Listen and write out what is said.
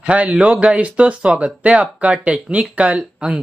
Hello guys, तो स्वागत है आपका टेक्निकल।